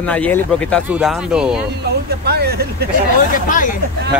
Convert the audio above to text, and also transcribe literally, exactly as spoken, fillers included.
Nayeli porque está sudando. Y Paul que pague. Paul que pague.